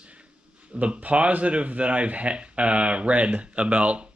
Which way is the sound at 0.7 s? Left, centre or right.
Right.